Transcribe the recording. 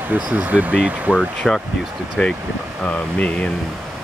This is the beach where Chuck used to take me and